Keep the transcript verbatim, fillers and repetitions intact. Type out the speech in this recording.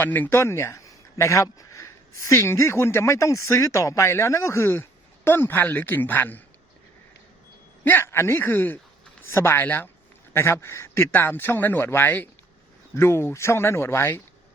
หนึ่งต้นเนี่ยนะครับ สิ่งที่คุณจะไม่ต้องซื้อต่อไปแล้วนั่นก็คือต้นพันธุ์หรือกิ่งพันธุ์ เนี่ยอันนี้คือสบายแล้วนะครับ ติดตามช่องน้าหนวดไว้ ดูช่องน้าหนวดไว้